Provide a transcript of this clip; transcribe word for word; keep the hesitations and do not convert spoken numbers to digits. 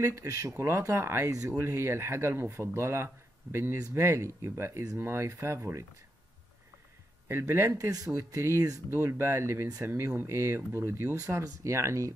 الشوكولاتة عايز يقول هي الحاجة المفضلة بالنسبة لي، يبقى is my favorite. ال plants وال trees دول بقى اللي بنسميهم إيه؟ Producers، يعني.